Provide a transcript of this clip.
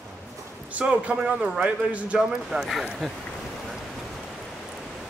So coming on the right, ladies and gentlemen, back in.